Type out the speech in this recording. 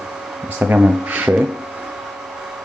Ustawiamy szy.